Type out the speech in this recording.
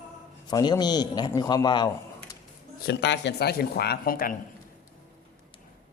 ฝั่งนี้ก็มีนะครับมีความวาว เขียนตาเขียนซ้ายเขียนขวาพร้อมกัน